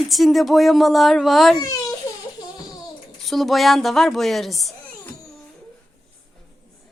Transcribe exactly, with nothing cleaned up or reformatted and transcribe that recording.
İçinde boyamalar var. Sulu boyan da var, boyarız.